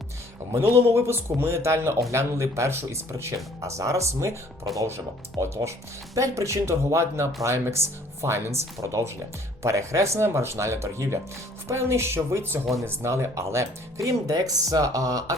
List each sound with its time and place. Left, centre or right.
0.5 s speech: right
14.3 s speech: right